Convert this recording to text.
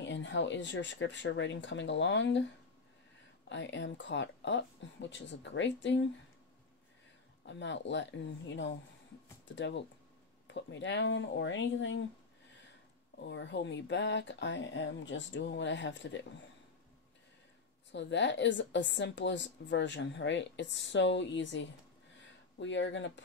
And how is your scripture writing coming along? I am caught up, which is a great thing. I'm not letting, you know, the devil put me down or anything or hold me back. I am just doing what I have to do. So that is a simplest version, right? It's so easy. We are going to